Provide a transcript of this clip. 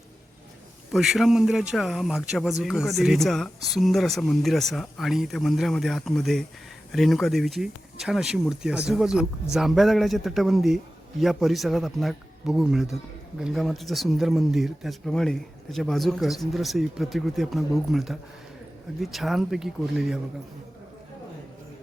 परशुराम मंदिराच्या मागच्या बाजूक देवीचा सुंदर असं मंदिर असा आणि त्या मंदिरामध्ये आतमध्ये रेणुका देवीची छान अशी मूर्ती. आजूबाजूक जांभ्या दगडाच्या तटबंदी या परिसरात आपणाक बघू मिळतात. गंगा मातेचं सुंदर मंदिर, त्याचप्रमाणे त्याच्या बाजूक सुंदर अशी प्रतिकृती आपणाक बघूक मिळतात. अगदी छानपैकी कोरलेली आहे बघा.